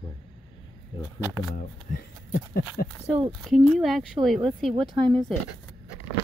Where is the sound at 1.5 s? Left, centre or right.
Left.